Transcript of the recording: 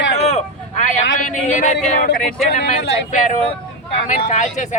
ఆ అమ్మాయిని ఏదైతే ఒక రెడ్డి అనే అమ్మాయిని చంపారు, ఆ అమ్మాయిని కాల్ చేశారు.